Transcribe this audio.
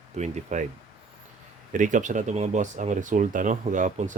25. I-recap sa nato, mga boss, ang resulta, no, gahapon sa.